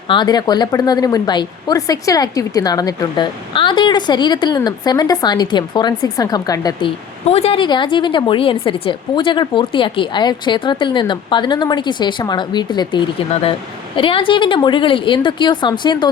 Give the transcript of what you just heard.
ആതിര കൊല്ലപ്പെടുന്നതിന് മുൻപായി ഒരു sexual activity നടന്നിട്ടുണ്ട്. ആതിരയുടെ ശരീരത്തിൽ നിന്നും സെമന്റെ സാന്നിധ്യം ഫോറൻസിക് സംഘം കണ്ടെത്തി. പൂജാരി രാജീവിന്റെ മൊഴിയനുസരിച്ച് പൂജകൾ പൂർത്തിയാക്കി അയാൾ ക്ഷേത്രത്തിൽ നിന്നും 11 മണിക്ക് ശേഷമാണ് വീട്ടിലെത്തിയിരിക്കുന്നത്. രാജീവിന്റെ മൊഴികളിൽ എന്തൊക്കെയോ സംശയം.